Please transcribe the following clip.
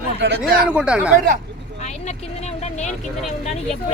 నేను అనుకుంటాను. ఆయన కిందనే ఉండాను, నేను కిందనే ఉండాను. ఎప్పుడు.